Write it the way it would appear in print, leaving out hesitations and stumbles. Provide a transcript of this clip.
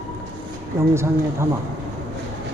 영상에 담아.